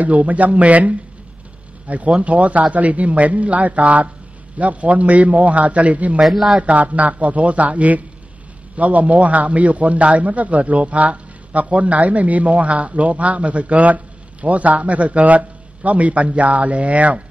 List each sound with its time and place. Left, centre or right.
0.0 s a man's voice: right
6.2 s speech: centre
6.6 s a man's voice: right